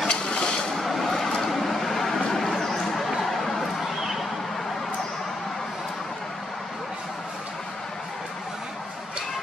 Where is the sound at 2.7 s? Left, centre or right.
Centre.